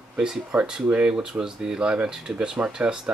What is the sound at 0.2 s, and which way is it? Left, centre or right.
Speech, centre.